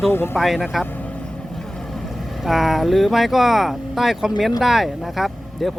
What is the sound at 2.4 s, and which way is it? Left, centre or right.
Speech, centre.